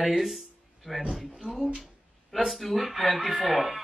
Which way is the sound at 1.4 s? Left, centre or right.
Centre.